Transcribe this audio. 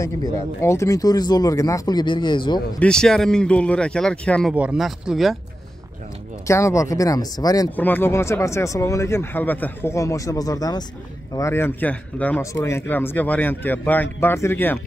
Kim beradi? 6400 dollarga naqd pulga berganingiz yo'q. 5,5 ming dollar akalar, kami bor, naqd pulga kami bor qilib beramiz. Variant. Hurmatli obunachilar, barchaga assalomu alaykum. Albatta, Qo'qon mashina bozoridamiz. Variantga Damas so'ragan akalarimizga variantga, bank, barterga ham.